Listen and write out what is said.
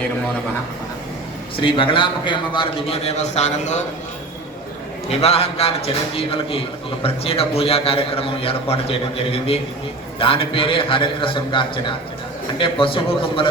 నమో నమః. శ్రీ బగళాముఖి అమ్మవారి దివ్య దేవస్థానంలో వివాహం కాని చిరంజీవులకి ఒక ప్రత్యేక పూజా కార్యక్రమం ఏర్పాటు చేయడం జరిగింది. దాని పేరే హరిద్ర శృంగార్చన. అంటే పసుపు కొమ్మల.